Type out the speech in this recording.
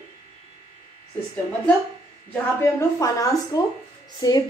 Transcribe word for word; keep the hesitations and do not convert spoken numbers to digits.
System, मतलब जहाँ पे हम लोग फाइनेंस को सेव।